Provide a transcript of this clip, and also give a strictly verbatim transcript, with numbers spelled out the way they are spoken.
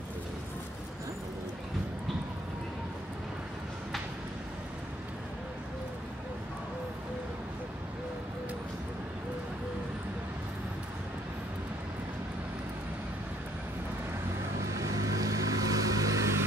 (no speech)